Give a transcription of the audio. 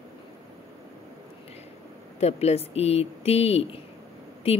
ತ plus E ತಿ. ತಿ.